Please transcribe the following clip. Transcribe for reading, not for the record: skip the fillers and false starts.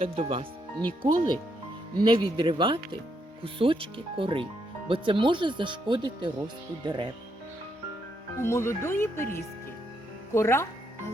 До вас ніколи не відривати кусочки кори, бо це може зашкодити росту дерев. У молодої берізки кора.